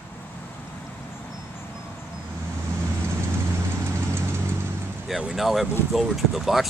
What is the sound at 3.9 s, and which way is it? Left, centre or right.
Vehicle, right.